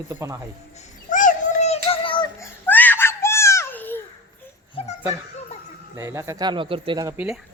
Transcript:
इथं पण आहे. चला, लयला का कालवा करतोय का पिल्या.